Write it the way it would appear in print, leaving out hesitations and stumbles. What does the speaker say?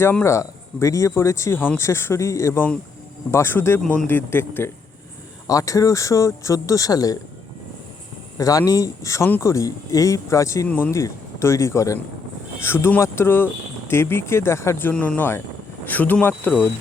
আমরা বেরিয়ে পড়েছি হংসেশ্বরী এবং বাসুদেব মন্দির দেখতে। 1814 সালে রানী শঙ্করী এই প্রাচীন মন্দির তৈরি করেন। শুধুমাত্র দেবীকে দেখার জন্য নয়, শুধুমাত্র।